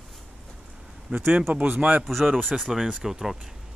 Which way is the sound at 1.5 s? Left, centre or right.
Right.